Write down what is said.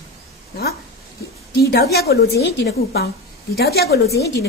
နော်။ ဒီဒေါက်ဖြတ်ကိုလိုချင်ဒီနှစ်ခုပေါင်း၊ ဒီဒေါက်ဖြတ်ကိုလိုချင်ဒီ